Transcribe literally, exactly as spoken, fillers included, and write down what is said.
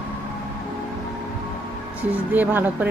Cheese দিয়ে ভালো করে।